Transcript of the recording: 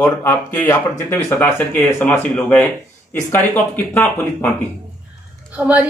और आपके यहाँ पर जितने भी सरदारशहर के समाज सेवी लोग हैं, इस कार्य को आप कितना पुनीत मानती हैं? हमारी।